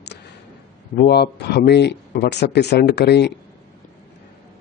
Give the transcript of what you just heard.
वो आप हमें व्हाट्सएप पे सेंड करें।